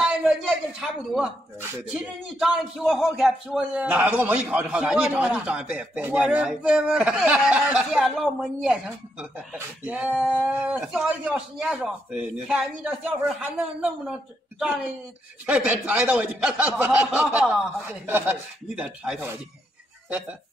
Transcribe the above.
咱这年纪差不多。对对对。其实你长得比我好看，比我。那我没一看就好看，你长得白白。我这白白白显老么年轻。笑一笑十年少。对，看你这小孩还能不能长得？再插一刀我去。对对对。你再插一刀我去。